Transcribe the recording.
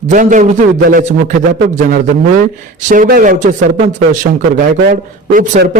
जनजागृती विद्यालयाचे मुख्याध्यापक जनार्दन मुळे, शेवगा गावचे सरपंच शंकर गायकवाड, उपसरपंच.